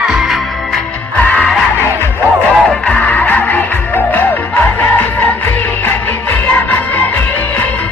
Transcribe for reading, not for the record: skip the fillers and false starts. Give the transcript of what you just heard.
Parabéns, parabéns. Hoje é o seu dia, que dia mais feliz.